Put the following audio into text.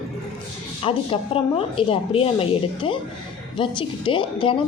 அதுக்கப்புறமா இதை அப்படியே நம்ம எடுத்து வச்சுக்கிட்டு தினமும்.